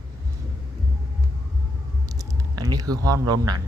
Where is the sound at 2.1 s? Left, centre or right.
Centre.